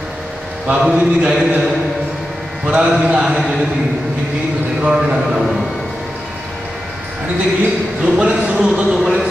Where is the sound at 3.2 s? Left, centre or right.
Centre.